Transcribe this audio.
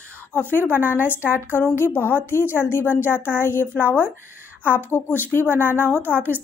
और फिर बनाना स्टार्ट करूँगी। बहुत ही जल्दी बन जाता है ये फ्लावर। आपको कुछ भी बनाना हो तो आप इस